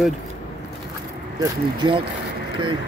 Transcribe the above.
Definitely junk. Okay.